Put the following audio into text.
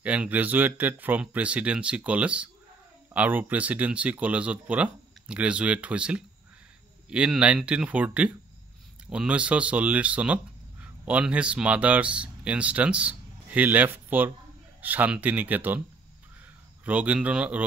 And graduated from Presidency College, আৰু presidency কলেজৰ পৰা গ্ৰেজুৱেট হৈছিল। ইন 1940, 1940 চনত, on his mother's instance he left for Shantiniketan. Rabindra.